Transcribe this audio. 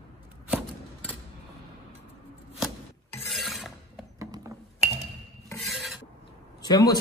全部。